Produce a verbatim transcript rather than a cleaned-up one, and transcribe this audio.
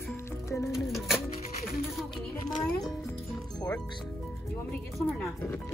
Isn't this what we needed, Mariah? Forks. You want me to get some or not?